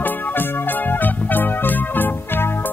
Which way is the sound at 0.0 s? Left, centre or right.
Left.